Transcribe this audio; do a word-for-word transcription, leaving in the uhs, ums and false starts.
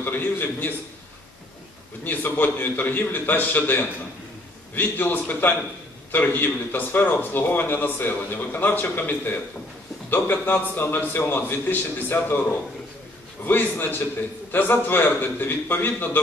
Торгівлі в дні, в дні суботньої торгівлі та щоденно, відділу з питань торгівлі та сфери обслуговування населення виконавчого комітету до п'ятнадцятого нуль сьомого дві тисячі десятого року визначити та затвердити відповідно до